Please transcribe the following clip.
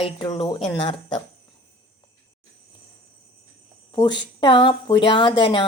ആയിട്ടുള്ളൂ എന്നർത്ഥം. പുഷ്ട പുരാതന.